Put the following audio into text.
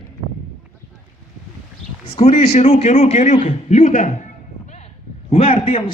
Скоріше, руки, руки, руки. Люда. Вверх дивимось.